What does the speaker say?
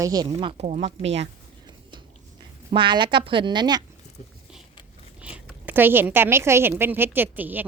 ยเห็นหมักผัวหมักเมีย มาแล้วก็เพลินนะเนี่ย เคยเห็นแต่ไม่เคยเห็นเป็นเพชรเจ็ดสีอย่าง